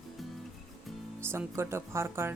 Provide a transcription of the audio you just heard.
संकट फार काळ.